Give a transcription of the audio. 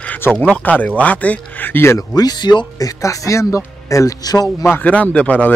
Son unos carebates y el juicio está siendo el show más grande para